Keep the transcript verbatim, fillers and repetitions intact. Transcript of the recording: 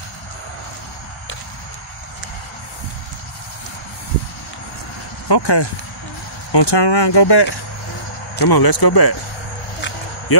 Okay. Wanna turn around and go back? Come on, let's go back. Yep.